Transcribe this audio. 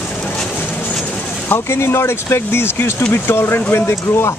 How can you not expect these kids to be tolerant when they grow up?